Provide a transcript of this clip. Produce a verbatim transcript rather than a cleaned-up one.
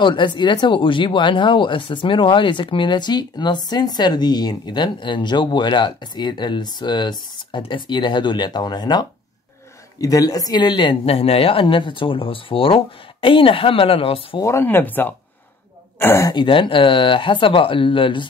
الأسئلة وأجيب عنها وأستثمرها لتكملة نص سردي. إذا نجاوب على الأسئلة، هاد الأسئلة هادو اللي عطاونا هنا. إذا الأسئلة اللي عندنا هنايا: النبتة والعصفور، أين حمل العصفور النبتة؟ إذا حسب.